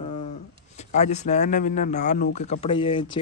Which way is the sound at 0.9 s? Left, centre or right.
Left.